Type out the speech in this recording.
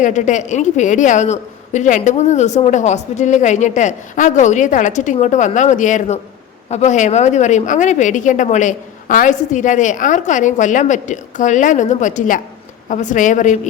കേട്ടിട്ട് എനിക്ക് പേടിയാവുന്നു. ഒരു 2-3 ദിവസം കൂടെ ഹോസ്പിറ്റലിൽ കഴിഞ്ഞിട്ട് ആ ഗൗരിയെ തളച്ചിട്ട് ഇങ്ങോട്ട് വന്നാൽ മതിയായിരുന്നു. അപ്പോൾ ഹേമാവതി പറയും, അങ്ങനെ പേടിക്കേണ്ട മോളെ, ആയുസ് തീരാതെ ആർക്കും ആരെയും കൊല്ലാനൊന്നും പറ്റില്ല. അപ്പോൾ ശ്രേയ പറയും,